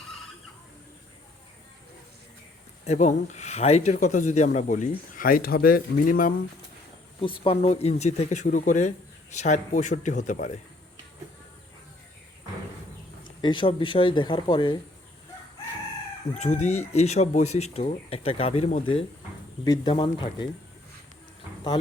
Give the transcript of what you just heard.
এবং হাইটের কথা যদি আমরা বলি, হাইট হবে মিনিমাম 55 ইঞ্চি থেকে শুরু করে 60-65 হতে পারে। এইসব বিষয় দেখার পরে যদি এইসব বৈশিষ্ট্য একটা গাভীর মধ্যে বিদ্যমান থাকে, তাহলে।